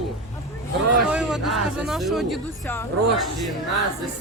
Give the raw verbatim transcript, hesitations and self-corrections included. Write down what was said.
Відстоювати, скажи, нашого дідуся. Гроші на З С У.